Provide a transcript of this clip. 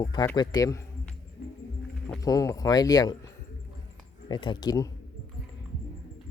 ลูกผักไว้เต็ม บักฮุ่งบักหอยเลี้ยง ไว้ถ้ากิน